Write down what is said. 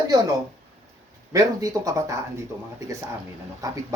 Yun, no, meron ditong kabataan dito, mga tiga sa amin, ano, kapit.